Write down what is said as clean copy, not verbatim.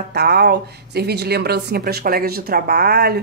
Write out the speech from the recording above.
Natal, servir de lembrancinha para as colegas de trabalho.